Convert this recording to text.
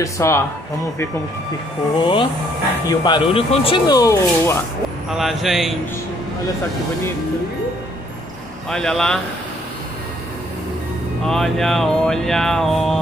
Só, vamos ver como que ficou. E o barulho continua. Olha lá, gente. Olha só que bonito. Olha lá. Olha, olha,